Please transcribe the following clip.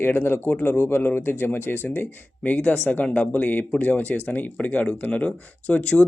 700 కోట్ల రూపాయల వరకు అయితే జమ చేసింది. మిగతా సగం డబ్బులు ఎప్పుడు జమ చేస్తానని ఇప్పటికే అడుగుతున్నారు. సో.